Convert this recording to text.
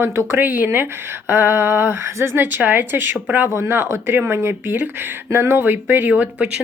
Фонд України зазначається, що право на отримання пільг на новий період починається.